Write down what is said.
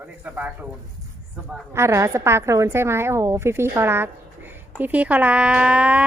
เขาเรียกสปาโคลน อ่ะเหรอสปาโครนใช่ไหมโอ้โหพี่ๆเขารัก พี่ๆเขารั